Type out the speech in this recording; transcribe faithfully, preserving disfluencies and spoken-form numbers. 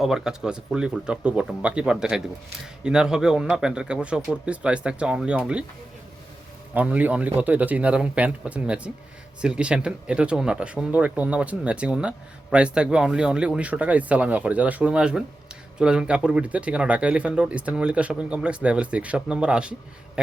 Over কাজ করা আছে, fully full top to bottom. বাকি পার্ট দেখাই দিব। ইনার হবে ওন্না, প্যান্টের কাপড় সহ four piece. Price থাকছে only only only only কত? এটা হচ্ছে ইনার এবং প্যান্ট পাচ্ছেন ম্যাচিং, সিল্কি শ্যান্টেন। এটা হচ্ছে ওন্নাটা, সুন্দর একটা ওন্না পাচ্ছেন, ম্যাচিং ওন্না। প্রাইস থাকবে অনলি অনলি উনিশশো টাকা ঈদ সালামি অফারে। যারা শোরুমে আসবেন, চলে আসবেন কাপড় বিডিতে। ঠিকানা Dhaka elephant road, eastern Mallika shopping complex, level six, shop number আশি।